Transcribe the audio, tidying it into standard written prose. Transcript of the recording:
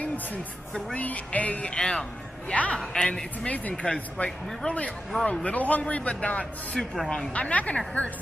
Since 3 a.m. Yeah. And it's amazing because, like, we're a little hungry, but not super hungry. I'm not gonna hurt.